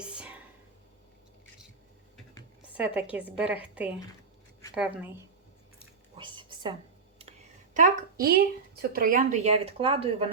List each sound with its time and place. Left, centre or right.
0.1 s whispering: centre
2.7 s a woman's voice: centre
6.1 s a sound: centre
7.2 s speech: right